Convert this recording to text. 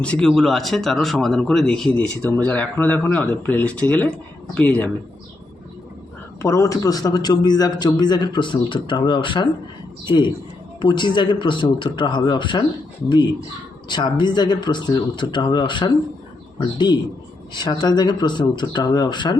এমসিকিউগুলো আছে তারও সমাধান করে দেখিয়ে দিয়েছি। তোমরা যারা এখনও দেখো, আমাদের প্লে লিস্টে গেলে পেয়ে যাবে। পরবর্তী প্রশ্ন দেখো 24 দাগ। 24 দাগের প্রশ্নের উত্তরটা হবে অপশান এ। 25 দাগের প্রশ্নের উত্তরটা হবে অপশান বি। 26 দাগের প্রশ্নের উত্তরটা হবে অপশান ডি। 27 দাগের প্রশ্নের উত্তরটা হবে অপশান।